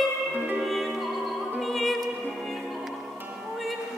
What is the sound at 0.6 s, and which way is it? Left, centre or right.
Music, centre.